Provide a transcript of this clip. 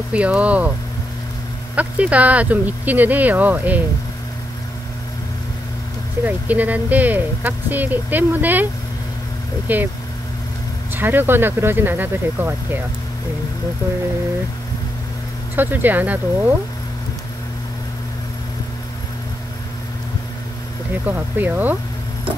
고요. 깍지가 좀 있기는 해요. 예. 깍지가 있기는 한데 깍지 때문에 이렇게 자르거나 그러진 않아도 될 것 같아요. 예, 목을 쳐주지 않아도 될 것 같고요.